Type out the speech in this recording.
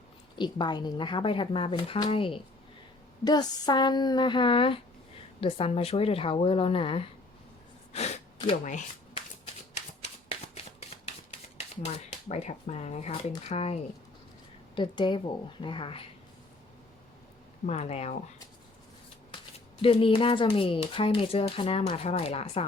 อีกใบหนึ่งนะคะ ใบถัดมาเป็นไพ่ The Sun นะคะ The Sun มาช่วย The Tower แล้วนะ เกี่ยวไหม มาใบถัดมานะคะ เป็นไพ่ The Devil นะคะ มาแล้ว เดือนนี้น่าจะมีไพ่ Major Arcana มาเท่าไหร่ละ